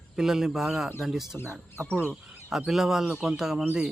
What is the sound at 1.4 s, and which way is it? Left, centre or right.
Speech, left.